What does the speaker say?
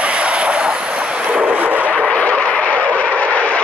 (no speech)